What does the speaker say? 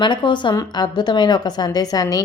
మన కోసం అద్భుతమైన ఒక సందేశాన్ని.